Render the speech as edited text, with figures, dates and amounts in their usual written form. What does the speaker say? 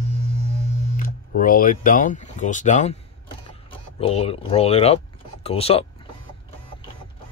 Roll it down, goes down. Roll it up, goes up.